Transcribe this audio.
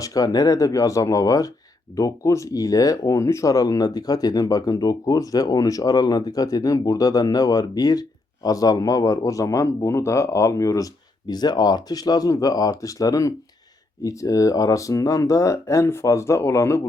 Başka nerede bir azalma var? 9 ile 13 aralığına dikkat edin. Bakın 9 ve 13 aralığına dikkat edin. Burada da ne var? Bir azalma var. O zaman bunu da almıyoruz. Bize artış lazım ve artışların arasından da en fazla olanı.